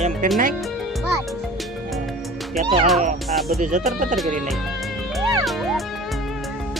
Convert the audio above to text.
એમ કરી નાખ. ત્યાં તો આ બધું જતર પતર કરી નાખ.